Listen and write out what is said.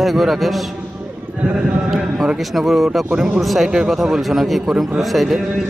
গো রাকেশ? হরেকৃষ্ণপুর, ওটা করিমপুর সাইডের কথা বলছো নাকি? করিমপুর সাইডে?